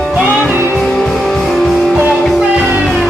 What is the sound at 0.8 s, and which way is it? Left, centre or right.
Music, centre.